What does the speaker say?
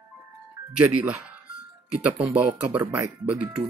Jadilah kita pembawa kabar baik bagi dunia.